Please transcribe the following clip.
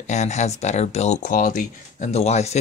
and has better build quality than the Y50.